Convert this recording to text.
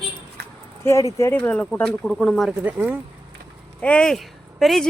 தேடி தேடி இவ்வளோ கூட்டாந்து கொடுக்கணுமா இருக்குது. ஏய் பெரிய.